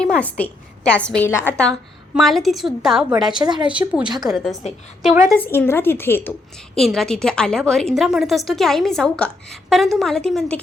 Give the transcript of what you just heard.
असते. त्याच वेळेला आता मालतीसुद्धा वडाच्या झाडाची पूजा करत असते. तेवढ्यातच इंद्रा तिथे येतो. इंद्रा तिथे आल्यावर इंद्रा म्हणत असतो की आई, मी जाऊ का? परंतु मालती म्हणते की